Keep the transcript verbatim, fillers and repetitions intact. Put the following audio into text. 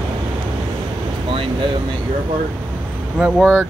Find him at your work. I'm at work.